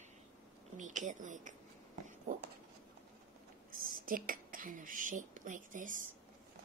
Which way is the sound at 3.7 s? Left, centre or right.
Right.